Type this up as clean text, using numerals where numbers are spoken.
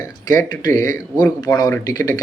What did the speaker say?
கேட்டுட்டு ஊருக்கு போன ஒரு டிக்கெட்டை.